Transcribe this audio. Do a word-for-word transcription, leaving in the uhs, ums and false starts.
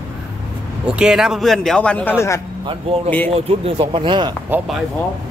โอเคนะเพื่อนๆเดี๋ยววันพฤหัส พันพวงดอกบัวชุดหนึ่งสองพันห้าพร้อมใบพร้อม